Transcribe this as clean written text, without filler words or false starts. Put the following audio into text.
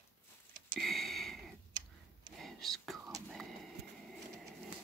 E is coming.